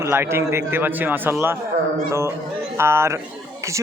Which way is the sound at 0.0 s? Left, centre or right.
Right.